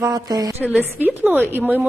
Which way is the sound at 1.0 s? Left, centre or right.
Right.